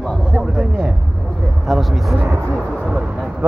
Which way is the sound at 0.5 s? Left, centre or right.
Centre.